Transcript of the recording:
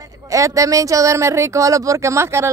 Este mincho duerme rico solo porque máscara.